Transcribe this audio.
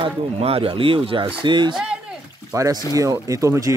Mário ali, o de Assis. Parece que em torno de